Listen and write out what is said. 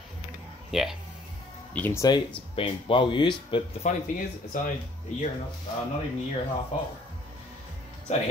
Yeah, you can see it's been well used, but the funny thing is, it's only a year and not even a year and a half old. It's only